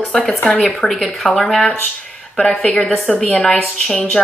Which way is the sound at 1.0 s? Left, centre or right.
Centre.